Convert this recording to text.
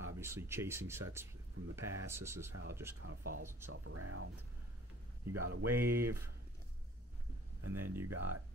Obviously chasing sets from the past. This is how it just kind of follows itself around. You got a wave, and then you got